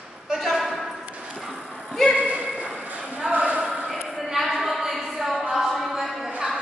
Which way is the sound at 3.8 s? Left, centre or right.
Centre.